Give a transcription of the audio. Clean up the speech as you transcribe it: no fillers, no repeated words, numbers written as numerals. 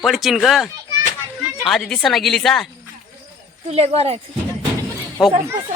पडचीन ग, आधी दिसना गेली सा. तुले गोराच. हो.